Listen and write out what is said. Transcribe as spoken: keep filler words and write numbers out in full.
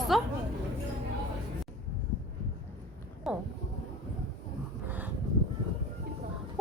어.